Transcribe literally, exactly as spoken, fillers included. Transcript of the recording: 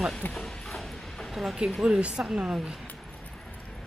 Nggak tuh. Tuh laki gue di sana lagi.